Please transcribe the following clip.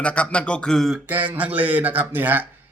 นะครับ นั่นก็คือแกงฮังเลนะครับเนี่ยฮะ